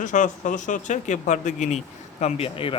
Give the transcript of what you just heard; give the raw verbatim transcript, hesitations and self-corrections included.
সদস্য হচ্ছে Cape Verde, গিনি, Gambia এরা।